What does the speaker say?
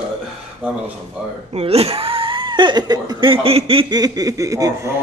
My mouth's on fire.